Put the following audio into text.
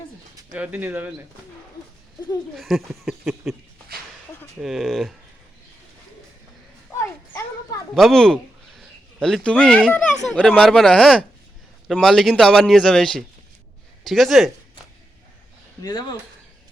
এবার নিয়ে যাবেন না। বাবু, তাহলে তুমি ওরে মারবা না, হ্যাঁ? ওরে মারলে কিন্তু আবার নিয়ে যাবে এসে, ঠিক আছে? নিয়ে যাবো।